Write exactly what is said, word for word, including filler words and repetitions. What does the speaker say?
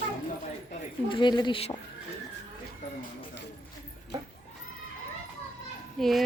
Jewellery shop. ये।